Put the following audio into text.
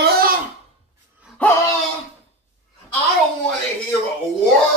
Huh? Huh? I don't want to hear a word.